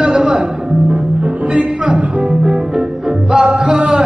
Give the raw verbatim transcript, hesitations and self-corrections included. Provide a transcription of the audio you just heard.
Another one, Big Brother, Bob Coy.